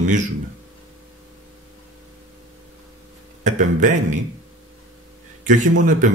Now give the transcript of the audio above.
Νομίζουμε. Επεμβαίνει και όχι μόνο επεμβαίνει.